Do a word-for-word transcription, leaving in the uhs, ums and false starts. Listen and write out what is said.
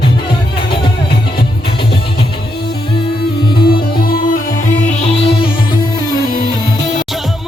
(no speech)